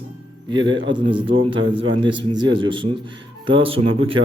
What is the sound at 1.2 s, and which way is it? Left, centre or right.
Speech, right.